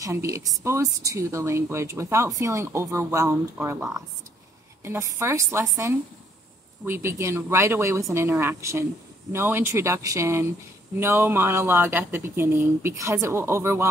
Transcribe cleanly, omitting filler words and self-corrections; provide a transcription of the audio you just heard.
Can be exposed to the language without feeling overwhelmed or lost. In the first lesson, we begin right away with an interaction. No introduction, no monologue at the beginning, because it will overwhelm